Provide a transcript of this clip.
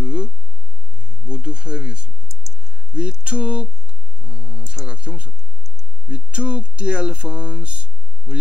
모두 사용했습니다. We took 사각형. We took the elephants.